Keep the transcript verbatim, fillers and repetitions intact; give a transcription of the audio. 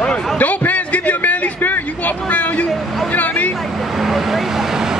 Don't pants give you a manly spirit? You walk around, you, you know what I mean?